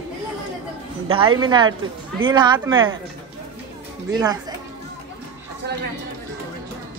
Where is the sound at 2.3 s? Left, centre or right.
Centre.